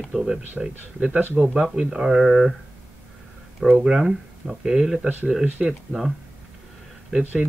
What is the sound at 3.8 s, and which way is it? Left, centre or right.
Speech, centre.